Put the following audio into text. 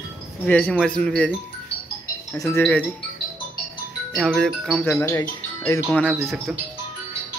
भैया जी हमारे सुन भैया जी, संजय भैया जी, यहाँ पे काम चल रहा है। ये दुकान आप देख सकते हो।